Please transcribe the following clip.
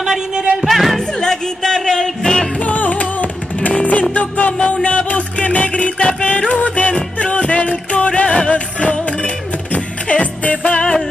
Marinera el vals, la guitarra el cajón. Siento como una voz que me grita Perú dentro del corazón. Este vals.